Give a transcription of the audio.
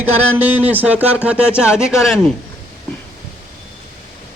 अधिकाऱ्यांनी आणि सहकार खात्याच्या अधिकाऱ्यांनी.